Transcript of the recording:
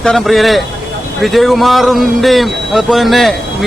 നമസ്കാരം പ്രിയരെ, വിജയകുമാറിന്റെയും അതുപോലെ തന്നെ.